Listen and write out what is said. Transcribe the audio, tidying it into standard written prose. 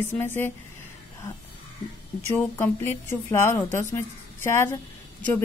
इसमें से जो कंप्लीट जो फ्लावर होता है उसमें चार जो।